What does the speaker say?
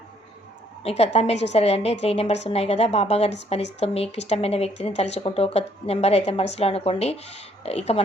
ఇక తమిళ చూసారు కదండి, 3 నెంబర్స్ ఉన్నాయి కదా. బాబా గారిని స్మరిస్తూ మీకు ఇష్టమైన వ్యక్తిని తలుచుకుంటూ ఒక నెంబర్ అయితే మనసులో అనుకోండి. ఇక.